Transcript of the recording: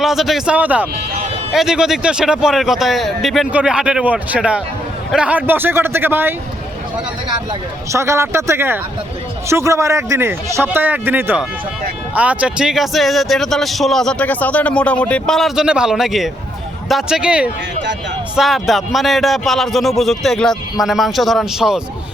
16,000 টাকা চাওয়া দাম। এদিক ওদিক তো সেটা পরের কথা, ডিপেন্ড করবে হাটের উপর সেটা। এটা হাট বসে কটা থেকে ভাই? সকাল 8টার থেকে, শুক্রবার একদিনই, সপ্তাহে একদিনই তো। আচ্ছা ঠিক আছে, এটা তাহলে 16,000 টাকা চাওয়া দাম। এটা মোটামুটি পালার জন্য ভালো নাকি? যাচ্ছে কি 4 দাঁত, মানে এটা পালার জন্য উপযুক্ত, এগুলা মানে মাংস ধরান সহজ।